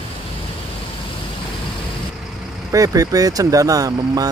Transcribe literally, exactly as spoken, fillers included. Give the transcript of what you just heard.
P B P Cendana.